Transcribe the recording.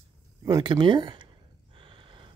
You want to come here?